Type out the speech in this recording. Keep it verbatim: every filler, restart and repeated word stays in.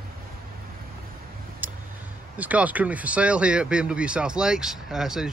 This car's currently for sale here at B M W South Lakes. Uh, so